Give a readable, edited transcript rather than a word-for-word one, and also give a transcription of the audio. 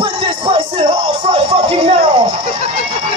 Split this place in half right fucking now!